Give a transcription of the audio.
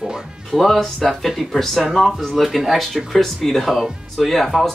for. Plus, that 50% off is looking extra crispy though. So yeah, if I was